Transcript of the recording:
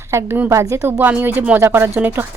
একদমই বাজে, তবুও আমি ওই যে মজা করার জন্য একটু।